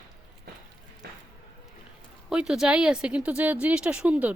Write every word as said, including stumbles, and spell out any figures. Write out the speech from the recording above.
ওই তো যাই আছে, কিন্তু যে জিনিসটা সুন্দর।